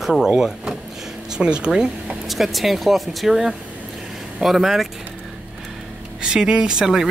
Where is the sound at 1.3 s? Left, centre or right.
Centre.